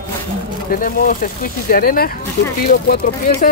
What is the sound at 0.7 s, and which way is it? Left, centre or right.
Speech, left.